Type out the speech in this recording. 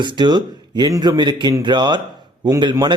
கிறிஸ்து என்றும் இருக்கின்றார். உங்கள் மன.